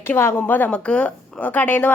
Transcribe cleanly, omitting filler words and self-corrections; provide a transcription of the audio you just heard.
വാങ്ങുമ്പോൾ നമുക്ക് കടയിൽ നിന്ന്.